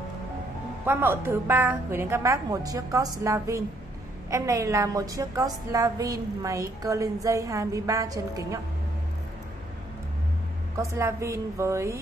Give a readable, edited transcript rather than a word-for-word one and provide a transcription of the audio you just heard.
Qua mẫu thứ ba gửi đến các bác một chiếc Coslavin. Em này là một chiếc Coslavin máy cơ lên dây 23 chân kính ạ. Coslavin với